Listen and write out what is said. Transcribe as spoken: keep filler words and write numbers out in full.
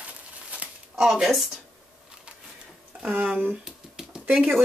August. Um, I think it was.